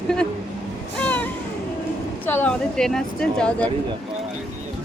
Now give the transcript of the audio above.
চলো, আমাদের ট্রেন আসছে, যাওয়া যাক।